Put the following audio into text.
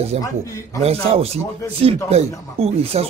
impôts. Mais ça aussi, s'ils payent ou ils s'assoient.